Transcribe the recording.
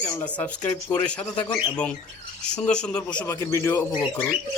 চ্যানেলটা সাবস্ক্রাইব করে সাথে থাকুন এবং সুন্দর সুন্দর পশু পাখির ভিডিও উপভোগ করুন।